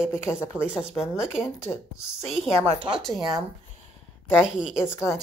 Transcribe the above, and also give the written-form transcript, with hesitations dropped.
Because the police has been looking to see him or talk to him, that he is going